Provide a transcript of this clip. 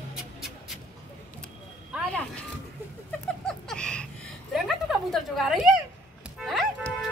आजा प्रियंका, तू कबूतर चुगा रही है? हैं?